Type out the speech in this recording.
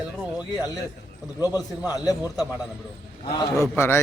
ಎಲ್ಲರೂ ಹೋಗಿ ಅಲ್ಲೇ ಒಂದು ಗ್ಲೋಬಲ್ ಸಿನಿಮಾ ಅಲ್ಲೇ ಮುಹೂರ್ತ ಮಾಡೋಣ ಬಿಡು. ಸೂಪರ್.